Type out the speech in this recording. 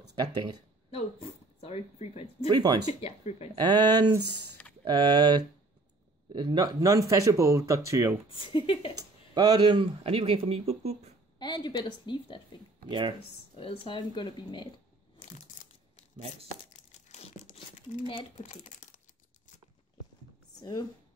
God dang it. No, sorry, 3 points. 3 points. Yeah, 3 points. And non-fashionable Dugtrio. But I need a game for me. Boop boop. And you better leave that thing. Yeah. Or else I'm gonna be mad. Max. Mad potato. So.